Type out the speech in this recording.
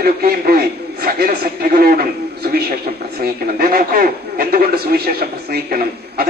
ൊക്കെയും പോയി സകല സൃഷ്ടികളോടും സുവിശേഷം പ്രസംഗിക്കണം. ദേ നോക്കൂ, എന്തുകൊണ്ട് സുവിശേഷം പ്രസംഗിക്കണം? അത്.